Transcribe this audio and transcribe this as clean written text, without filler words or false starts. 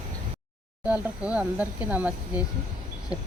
వాళ్ళకు అందరికీ నమస్తే చేసి.